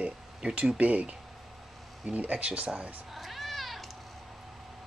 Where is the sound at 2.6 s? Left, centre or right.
Right.